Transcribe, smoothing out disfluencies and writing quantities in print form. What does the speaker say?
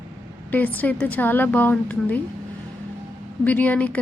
Taste అయితే చాలా బాగుంటుంది. బిర్యానీ.